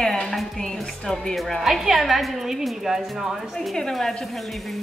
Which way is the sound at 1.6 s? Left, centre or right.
Centre.